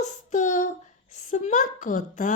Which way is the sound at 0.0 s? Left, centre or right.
Left.